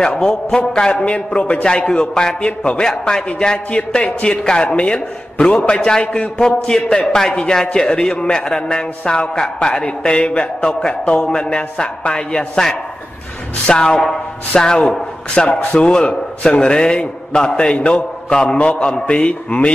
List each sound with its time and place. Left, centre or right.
0.2 s a man's voice: centre